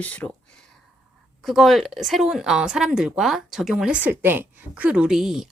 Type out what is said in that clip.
그걸 새로운 사람들과 적용을 했을 때 그 룰이